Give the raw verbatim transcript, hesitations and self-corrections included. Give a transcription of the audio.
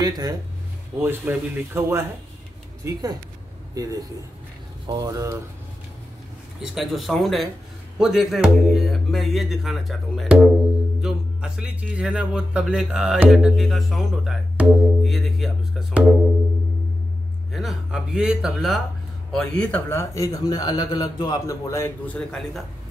Rate है वो इसमें भी लिखा हुआ है, ठीक है। ये देखिए, और इसका जो साउंड है वो देखने के लिए है। मैं ये दिखाना चाहता हूँ, मैं जो असली चीज़ है ना वो तबले का या डग्गे का साउंड होता है। ये देखिए आप इसका साउंड है ना। अब ये तबला और ये तबला एक हमने अलग अलग जो आपने बोला एक दूसरे काली का।